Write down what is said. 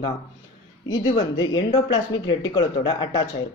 தான். இது வந்து எண்டோபிளாஸ்மிக் ரெட்டிகுலத்தோட அட்டாச் ஆயிருக்கும்.